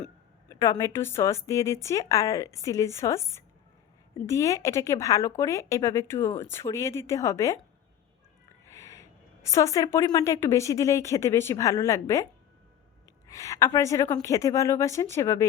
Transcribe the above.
Tomato sauce দিয়ে দিচ্ছি আর chilli sauce দিয়ে এটাকে ভালো করে এভাবে একটু ছড়িয়ে দিতে হবে। সসের পরিমাণটা একটু বেশি দিলেই খেতে বেশি ভালো লাগবে। আপনারা যেরকম খেতে ভালোবাসেন সেভাবে।